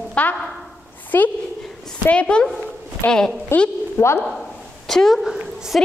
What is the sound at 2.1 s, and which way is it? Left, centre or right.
Speech, centre.